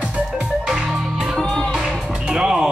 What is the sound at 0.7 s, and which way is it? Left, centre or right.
Music, centre.